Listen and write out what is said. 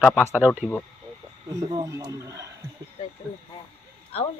5টাতে উঠিব।